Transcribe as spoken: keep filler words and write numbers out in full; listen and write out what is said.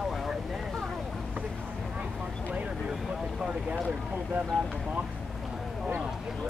And then six, eight months later, we were putting the car together and pulled them out of a box. Oh.